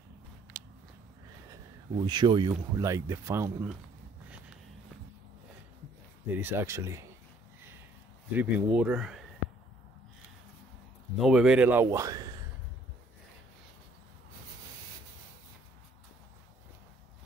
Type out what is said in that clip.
We'll show you like the fountain that is actually dripping water. No beber el agua.